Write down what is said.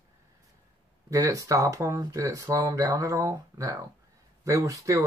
Did it stop them? Did it slow them down at all? No. They were still